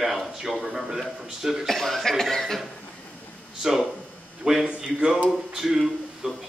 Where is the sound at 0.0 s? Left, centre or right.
Centre.